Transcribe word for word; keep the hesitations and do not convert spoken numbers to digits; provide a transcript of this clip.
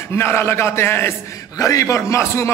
नारा लगाते हैं इस गरीब और मासूम।